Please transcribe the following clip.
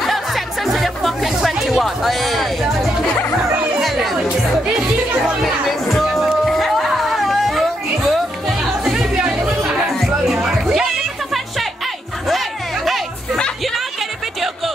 No sex until you're fucking 21. Yeah, lift it up and shake. Hey, hey, hey. You don't get a video, go.